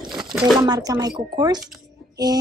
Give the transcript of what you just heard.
De la marca Michael Kors.